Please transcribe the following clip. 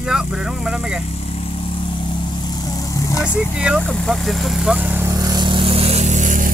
Ya, bener mana ya? Itu sikil kebak dan kebak.